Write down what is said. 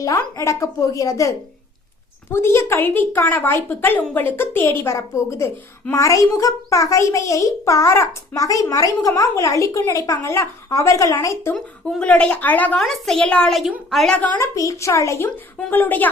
நடக்க போகிறது. புதிய கல்விக்கான வாய்ப்புகள் உங்களுக்கு தேடி வரப்போகுது. மறைமுக பகைமையை மறைமுகமா உங்களை அழிக்கும்னு நினைப்பாங்கல்ல, அவர்கள் அனைத்தும் உங்களுடைய அழகான செயலாலையும் அழகான பேச்சாலையும் உங்களுடைய